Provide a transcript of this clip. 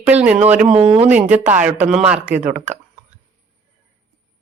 ഹിപ്പിൽ നിന്ന് ഒരു 3 inch താഴോട്ടൊന്ന് mark ചെയ്ത് കൊടുക്കാം.